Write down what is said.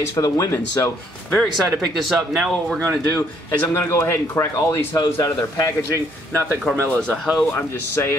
For the women. So, very excited to pick this up. Now what we're going to do is I'm going to go ahead and crack all these hoes out of their packaging. Not that Carmella is a hoe, I'm just saying.